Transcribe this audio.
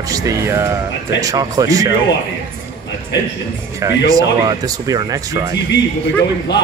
The chocolate show. Okay, so this will be our next ride.